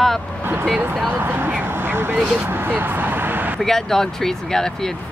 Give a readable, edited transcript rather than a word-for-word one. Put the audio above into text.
Potato salad's in here. Everybody gets potato salad. We got dog treats. We got to feed.